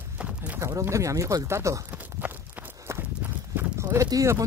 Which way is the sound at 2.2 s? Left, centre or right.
Right.